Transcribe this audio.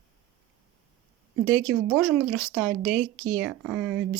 Деякі в Божому зростають, деякі в.